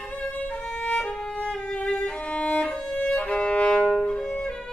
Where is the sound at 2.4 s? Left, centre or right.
Left.